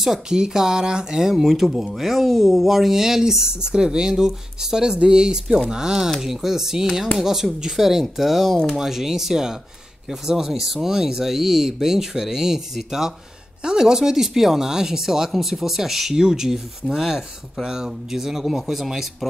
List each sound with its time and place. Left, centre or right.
0.0 s speech: centre
1.3 s speech: centre